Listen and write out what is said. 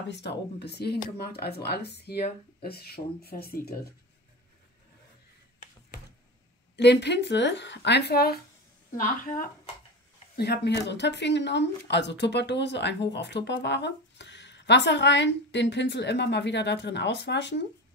Habe ich es da oben bis hierhin gemacht. Also alles hier ist schon versiegelt. Den Pinsel einfach nachher, ich habe mir hier so ein Töpfchen genommen, also Tupperdose, ein Hoch auf Tupperware. Wasser rein, den Pinsel immer mal wieder da drin auswaschen.